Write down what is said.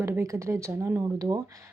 ಬರಬೇಕಾದ್ರೆ ಜನ ನೋಡೋದು.